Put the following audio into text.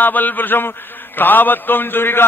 വൽവൃഷം താവത്വം ചുരിക.